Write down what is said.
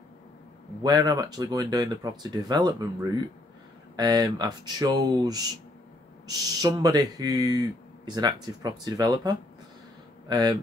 Where I'm actually going down the property development route, I've chose somebody who is an active property developer.